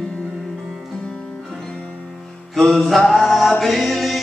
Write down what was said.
'Cause I believe.